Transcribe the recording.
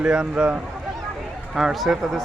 প্লেয়াররা আসছে তাদের।